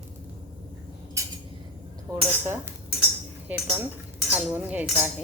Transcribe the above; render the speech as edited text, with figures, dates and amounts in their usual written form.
थोडंसं हे पण हलवून घ्यायचं आहे.